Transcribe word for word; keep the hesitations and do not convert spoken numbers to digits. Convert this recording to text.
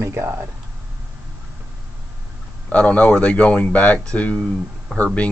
God. I don't know. Are they going back to her being